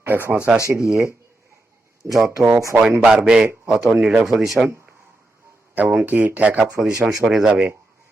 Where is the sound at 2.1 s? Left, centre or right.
Centre.